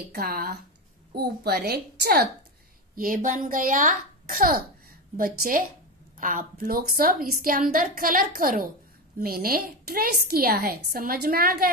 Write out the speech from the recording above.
का ऊपर एक छत, ये बन गया ख। बच्चे आप लोग सब इसके अंदर कलर करो, मैंने ट्रेस किया है, समझ में आ गया?